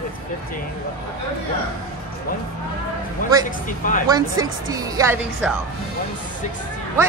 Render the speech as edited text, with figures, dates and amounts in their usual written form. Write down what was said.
It's 15. 165. 160, yeah, I think so. 160. What?